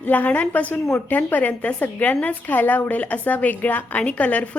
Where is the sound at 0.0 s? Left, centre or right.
Left.